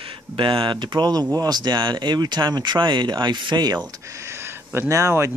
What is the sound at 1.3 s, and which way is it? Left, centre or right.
Speech, right.